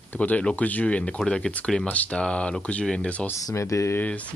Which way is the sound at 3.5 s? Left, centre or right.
Left.